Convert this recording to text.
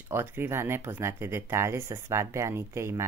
Otkriva nepoznate detalje sa svadbe Anite i